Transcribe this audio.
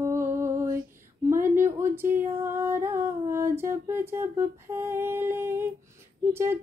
मन उजियारा जब जब फैले, जग।